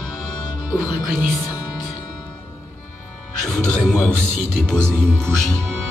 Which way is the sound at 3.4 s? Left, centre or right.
Left.